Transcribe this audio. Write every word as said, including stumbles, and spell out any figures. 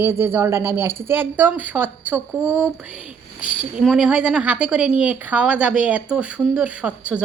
যে জলটা নামিয়ে আসতেছে, একদম স্বচ্ছ, খুব মনে হয় যেন হাতে করে নিয়ে খাওয়া যাবে, এত সুন্দর স্বচ্ছ।